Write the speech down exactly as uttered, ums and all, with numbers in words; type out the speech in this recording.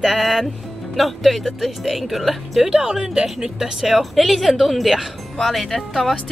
Mitään. No, töitä siis tein kyllä. Töitä olen tehnyt tässä jo nelisen tuntia. Valitettavasti.